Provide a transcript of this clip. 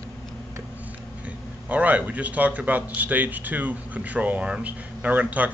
All right, we just talked about the stage 2 control arms. Now we're going to talk